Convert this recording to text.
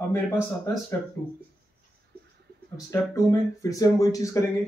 अब मेरे पास आता है स्टेप 2। अब स्टेप 2 में फिर से हम वही चीज करेंगे।